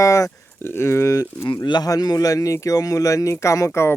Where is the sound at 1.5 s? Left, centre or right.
Left.